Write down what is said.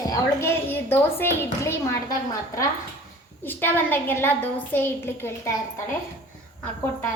ಅವಳಿಗೆ ಈ ದೋಸೆ ಇಡ್ಲಿ ಮಾಡಿದಾಗ ಮಾತ್ರ ಇಷ್ಟ ಬಂದಾಗೆಲ್ಲ ದೋಸೆ ಇಡ್ಲಿ ಕೇಳ್ತಾ ಇರ್ತಾಳೆ, ಹಾಕ್ಕೊಡ್ತಾ.